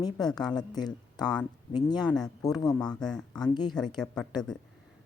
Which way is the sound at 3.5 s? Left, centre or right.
Centre.